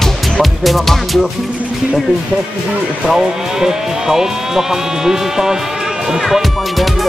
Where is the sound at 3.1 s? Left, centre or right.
Centre.